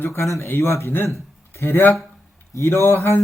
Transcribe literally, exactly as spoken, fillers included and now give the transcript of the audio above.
만족하는 A와 B는 대략 이러한.